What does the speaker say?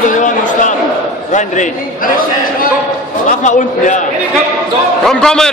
Hören und starten. Reindrehen. Mach mal unten, ja. Komm, komm.